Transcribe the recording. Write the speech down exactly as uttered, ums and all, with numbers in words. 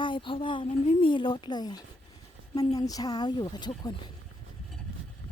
เพราะว่ามันไม่มีรถเลยอะมันยังเช้าอยู่อะทุกคน